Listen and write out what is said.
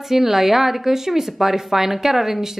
Țin la ea, adică și mi se pare faină, chiar are niște